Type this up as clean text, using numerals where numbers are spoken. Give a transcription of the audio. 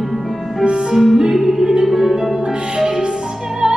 Веселый.